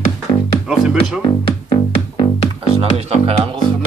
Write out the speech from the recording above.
Und auf dem Bildschirm? Also solange ich noch keinen Anruf bekomme.